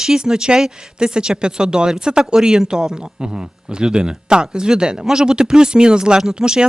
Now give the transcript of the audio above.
6 ночей 1500 доларів. Це так орієнтовно. Угу. З людини. Так, з людини. Може бути плюс-мінус залежно, тому що я